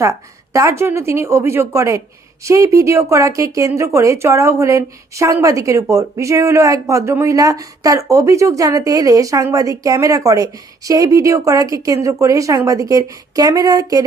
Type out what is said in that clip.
তার জন্য তিনি অভিযোগ করেন। সেই ভিডিও করাকে কেন্দ্র করে চড়াও হলেন সাংবাদিকের উপর। বিষয় হলো, এক ভদ্রমহিলা তার অভিযোগ জানাতে এলে সাংবাদিক ক্যামেরা করে। সেই ভিডিও করাকে কেন্দ্র করে সাংবাদিকের ক্যামেরা কেড়ে।